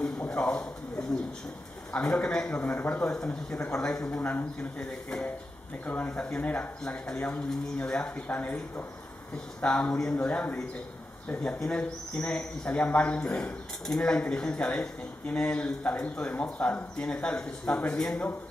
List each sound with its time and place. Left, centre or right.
0.0 s a sound: centre
0.6 s speech: centre
8.4 s speech: left
9.6 s speech: centre
13.1 s speech: centre